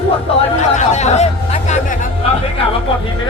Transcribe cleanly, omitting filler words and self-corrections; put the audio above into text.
พวกซอยพี่มา รอบนี้กลับมากดทีไม่